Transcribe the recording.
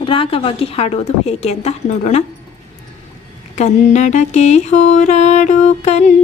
ರಾಗವಾಗಿ ಹಾಡೋದು ಹೇಗೆ ಅಂತ ನೋಡೋಣ. ಕನ್ನಡಕ್ಕೆ ಹೋರಾಡು.